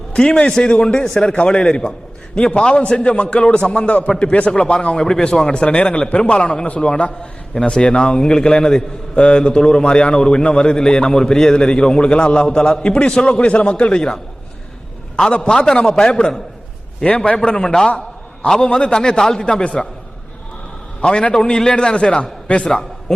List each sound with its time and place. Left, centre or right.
0.1 s a man's voice: left
4.9 s a man's voice: centre
5.6 s a man's voice: left
15.4 s a man's voice: centre
21.0 s a man's voice: left